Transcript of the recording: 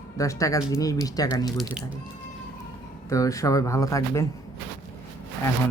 10 টাকার জিনিস 20 টাকা নিয়ে বসে থাকে। তো সবাই ভালো থাকবেন। এখন।